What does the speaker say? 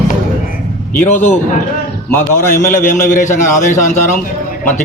ఈరోజు మా గౌరవ ఎమ్మెల్యే వేముల వీరేశం గారి ఆదేశానుసారం మా.